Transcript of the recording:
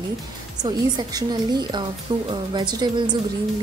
So ಈ ಸೆಕ್ಷನಲ್ಲಿ vegetables, green.